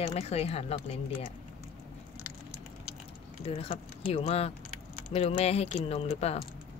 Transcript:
ยังไม่เคยหันหรอกเรนเดียร์ ดูนะครับ หิวมาก ไม่รู้แม่ให้กินนมหรือเปล่า